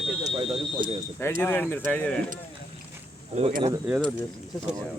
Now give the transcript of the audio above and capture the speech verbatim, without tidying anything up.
Five thousand PhonePe చేస్తాను. Side జరగండి, మీరు సైడ్ జరగండి. ఏదో ఒకటి చేస్తాను.